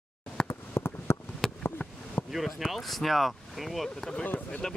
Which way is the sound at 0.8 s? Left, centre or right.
Left.